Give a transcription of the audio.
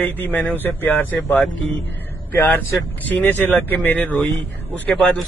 रही थी, मैंने उसे प्यार से बात की, प्यार से सीने से लग के मेरे रोई। उसके बाद।